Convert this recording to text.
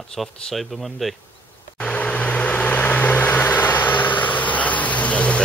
That's off to Cyber Monday. And another.